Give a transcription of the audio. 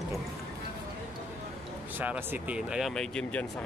Ito. Shara City. Ayan, may gym dyan sa